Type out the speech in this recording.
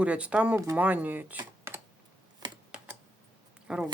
Там обманюють. Роблять.